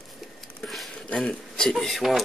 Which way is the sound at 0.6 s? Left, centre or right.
Centre.